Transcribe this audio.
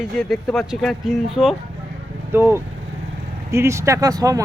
এই যে দেখতে পাচ্ছ এখানে 300 তো 30 টাকা শ।